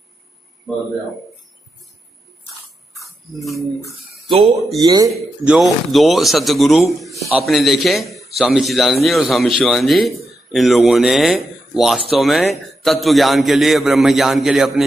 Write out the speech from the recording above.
तो ये जो दो सतगुरु आपने देखे, स्वामी चिदानंद जी और स्वामी शिवानंद जी, इन लोगों ने वास्तव में तत्व ज्ञान के लिए, ब्रह्म ज्ञान के लिए अपने